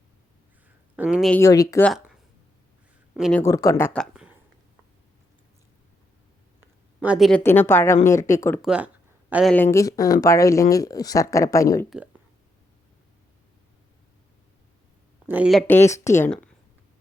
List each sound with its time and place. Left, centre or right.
0.9 s speech: centre
1.4 s speech: centre
3.2 s speech: centre
3.4 s speech: centre
7.0 s speech: centre
8.6 s speech: centre
9.7 s speech: centre
15.3 s speech: centre